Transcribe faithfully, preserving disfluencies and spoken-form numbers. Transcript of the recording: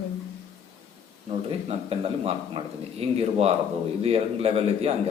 ನೋಡ್ರಿ, ನಾನು ಪೆನ್ನಲ್ಲಿ ಮಾರ್ಕ್ ಮಾಡ್ತೀನಿ. ಹಿಂಗಿರಬಾರ್ದು. ಇದು ಹೆಂಗ್ ಲೆವೆಲ್ ಇದೆಯಾ ಹಂಗೆ.